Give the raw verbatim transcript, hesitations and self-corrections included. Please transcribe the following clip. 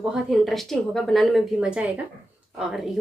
बहुत ही इंटरेस्टिंग होगा, बनाने में भी मज़ा आएगा। और।